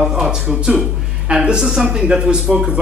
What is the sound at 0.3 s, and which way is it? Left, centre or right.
Speech, right.